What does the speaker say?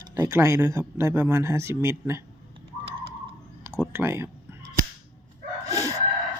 ได้ไกลด้วยครับ ได้ประมาณ 50 เมตรนะ โคตรไกลครับ